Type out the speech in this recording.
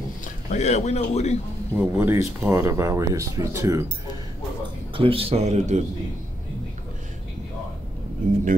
Oh yeah, we know Woody. Well, Woody's part of our history too. Cliff started the New